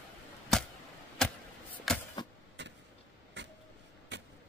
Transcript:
(no speech)